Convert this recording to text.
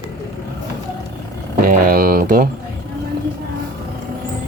Ayan, ito.